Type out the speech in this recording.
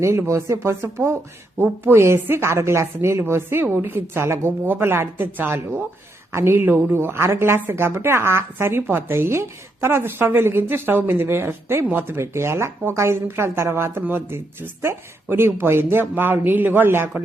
నీళ్ళు పోసి పసుపు ఉప్పు వేసి అర గ్లాసు నీళ్ళు పోసి ఉడికించాలి. గుబగుబలాడితే చాలు. ఆ నీళ్ళు అర గ్లాసు కాబట్టి సరిపోతాయి. తర్వాత స్టవ్ వెలిగించి స్టవ్ మీద వేస్తే మూత పెట్టేయాలి. ఒక 5 నిమిషాల తర్వాత మూత చూస్తే ఉడికిపోయింది. మా నీళ్ళు కూడా లేకుండా.